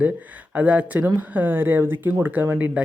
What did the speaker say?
അത് അച്ഛനും രേവതിക്കും കൊടുക്കാൻ വേണ്ടി ഉണ്ടാക്കി.